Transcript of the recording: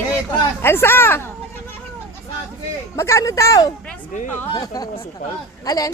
Elsa! Magkano daw? Hindi. Alin?